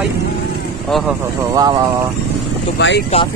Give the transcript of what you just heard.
ओहो हो, वाह वाह वाह। तो भाई काफी।